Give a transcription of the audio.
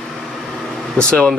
The cylinder.